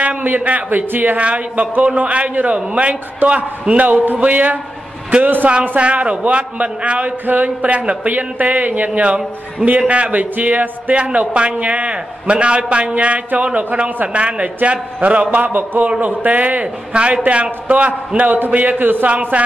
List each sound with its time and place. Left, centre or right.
0.2 s a man's voice: right
1.1 s a man's voice: right
5.8 s a man's voice: right
8.1 s a man's voice: right
10.3 s a man's voice: right
15.3 s a man's voice: right
19.0 s a man's voice: right